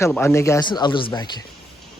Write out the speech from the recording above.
Bakalım anne gelsin, alırız belki.